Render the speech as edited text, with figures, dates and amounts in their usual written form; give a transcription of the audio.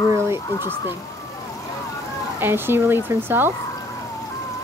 Really interesting. And she relieves herself.